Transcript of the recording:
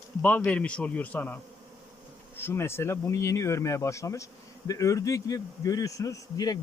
Bal vermiş oluyor sana. Şu mesela bunu yeni örmeye başlamış ve ördüğü gibi görüyorsunuz direkt.